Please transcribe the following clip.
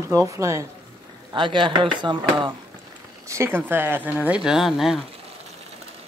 Go flat. I got her some chicken thighs, and they done now.